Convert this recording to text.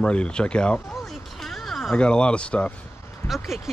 I'm ready to check out. Holy cow. I got a lot of stuff. Okay.